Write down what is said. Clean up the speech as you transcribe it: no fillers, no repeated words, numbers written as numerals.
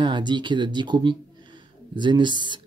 دي كده دي copy Zenith.